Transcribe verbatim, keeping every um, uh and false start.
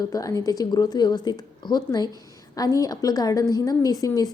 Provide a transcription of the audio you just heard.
होतं आणि त्याची ग्रोथ व्यवस्थित होत नाही आणि आपलं गार्डनही ना मेसी मेसी.